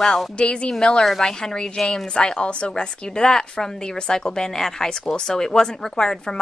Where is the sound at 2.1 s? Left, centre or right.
Left.